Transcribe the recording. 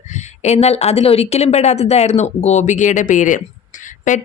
എന്നാൽ അതിലൊരിക്കലും പെടാത്തതായിരുന്നു ഗോപികയുടെ പേര്.